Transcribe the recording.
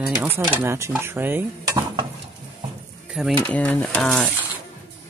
And you also have the matching tray coming in at